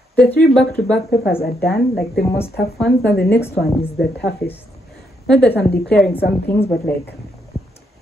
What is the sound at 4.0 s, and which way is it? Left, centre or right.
A woman's voice, centre.